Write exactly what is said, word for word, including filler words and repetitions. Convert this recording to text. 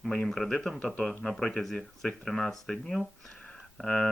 Моїм кредитом, тобто на протязі цих тринадцяти днів.